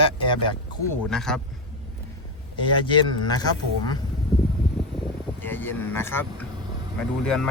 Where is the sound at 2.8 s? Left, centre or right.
Centre.